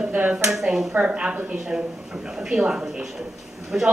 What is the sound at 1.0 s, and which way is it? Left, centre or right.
A woman's voice, right.